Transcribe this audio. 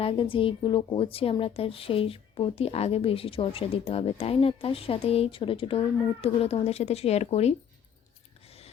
আগে যেইগুলো করছি আমরা তার সেই প্রতি আগে বেশি চর্চা দিতে হবে, তাই না? তার সাথে এই ছোটো ছোটো মুহূর্তগুলো তোমাদের সাথে শেয়ার করি।